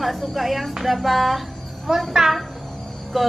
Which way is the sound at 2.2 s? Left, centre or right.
Centre.